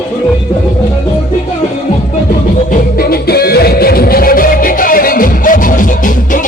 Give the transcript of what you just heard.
రైతన్నల నోటికాడి ముద్ద గుంజుకుంటుంటే, రైతన్నల నోటికాడి ముద్ద గుంజుకుంటుంటే.